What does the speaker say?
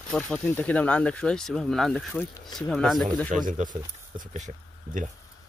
فرفط انت كده من عندك شوي، سيبها من عندك شوي، سيبها من عندك كده شوي. عايزين تفرق الكشاف دي. لا.